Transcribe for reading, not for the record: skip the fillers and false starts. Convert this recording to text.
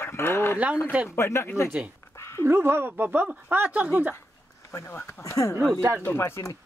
हो, लाउनु त नुन चाहिँ। लु, भयो, भयो, भयो, चर्कुन्छ। लु, टाढो।